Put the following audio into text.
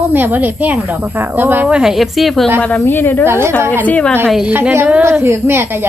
แม่บ่ได้แพงดอก บ่ค่ะ แต่ว่า โอ้ยให้ FC เพิ่งบารมีเด้อค่ะ FC มาให้อีกแน่เด้อ บ่ถือแม่ก็อยา